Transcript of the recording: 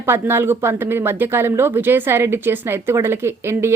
14-19 మధ్యకాలంలో విజయసాయిరెడ్డి చేసిన ఎత్తుగడలకి ఎన్డీఏ